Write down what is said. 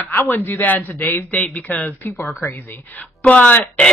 I wouldn't do that in today's date because people are crazy. But